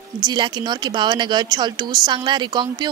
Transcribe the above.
जिला किन्नौर के भावानगर, छलतू, सांगला, रिकांगपिओ।